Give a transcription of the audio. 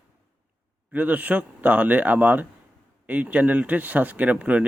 প্রিয় দর্শক, তাহলে আমার এই চ্যানেলটি সাবস্ক্রাইব করে।